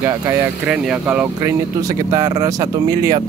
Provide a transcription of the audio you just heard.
Nggak kayak crane ya, kalau crane itu sekitar 1 mili atau